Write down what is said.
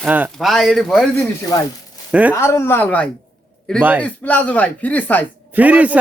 ভাই, এটি ভয়ের জিনিস ভাই, দারুণ মাল ভাই। এটি লেডিস প্লাজো ভাই, free size. Free.